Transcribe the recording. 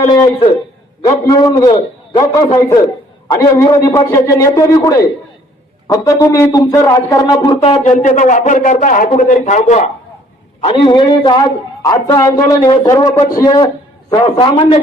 यायचं, गप मिळून गप बसायचं. आणि या विरोधी पक्षाचे नेते बी कुठे? फक्त तुम्ही तुमचं राजकारणापुरता जनतेचा वापर करता, हा कुठेतरी थांबवा. आणि वेळीच आजचं आंदोलन हे सर्व पक्षीय सामान्य.